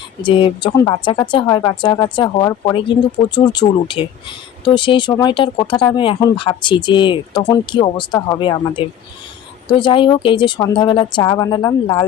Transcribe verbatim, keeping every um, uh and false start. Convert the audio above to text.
যে যখন বাচ্চা কাচ্চা হয়, বাচ্চা কাচ্চা হওয়ার পরে কিন্তু প্রচুর চুল উঠে। তো সেই সময়টার কথাটা আমি এখন ভাবছি যে তখন কি অবস্থা হবে আমাদের। তো যাই হোক, এই যে সন্ধ্যাবেলা চা বানালাম, লাল।